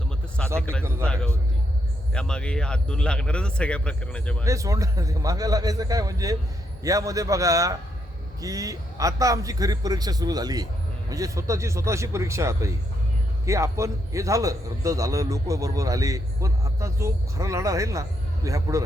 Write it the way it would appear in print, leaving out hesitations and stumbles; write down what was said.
मग ते 7 एकराची 7 एकर जागा जागा होती, त्यामागे हे हात धुवून लागणारच सगळ्या प्रकरणाच्या मागे. नाही सोडणार, मागं लागायचं काय म्हणजे यामध्ये बघा की आता आमची खरी परीक्षा सुरू झाली, म्हणजे स्वतःची स्वतःची परीक्षा आता ही, की आपण हे झालं, रद्द झालं, लोक बरोबर आले, पण आता जो खरा लढा राहील ना तो ह्या पुढे.